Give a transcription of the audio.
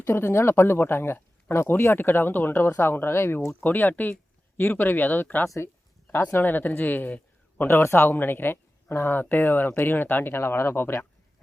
25 நாளில் பல்லு போட்டாங்க. ஆனால் கொடியாட்டு கடா வந்து 1.5 வருஷம் ஆகுன்றாங்க. இது கொடியாட்டு இருபிறவி, அதாவது கிராஸ்னால எனக்கு தெரிஞ்சு 1.5 வருஷம் ஆகும்னு நினைக்கிறேன். ஆனால் பெரியவனை தாண்டி நல்லா வளர பார்க்குறேன்.